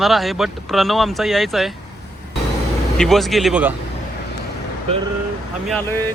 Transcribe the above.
आहे, बट प्रणव आमचा यायचा आहे. ही बस गेली बघा. तर आम्ही आलोय.